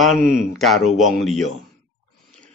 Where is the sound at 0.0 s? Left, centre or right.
Centre.